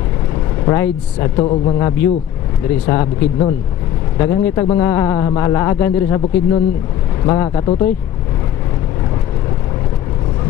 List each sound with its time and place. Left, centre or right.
0.7 s a man's voice: centre